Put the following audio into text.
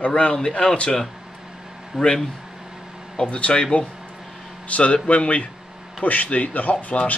around the outer rim of the table so that when we push the Hotflask